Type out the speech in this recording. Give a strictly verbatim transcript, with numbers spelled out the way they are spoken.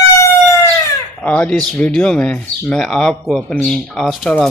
आज इस वीडियो में मैं आपको अपनी ऑस्ट्रेलिया।